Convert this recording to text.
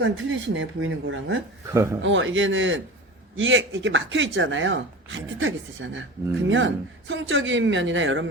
틀리시네, 보이는 거랑은. 이게는 이게 막혀 있잖아요. 반듯하게 쓰잖아. 그러면 성적인 면이나 여러.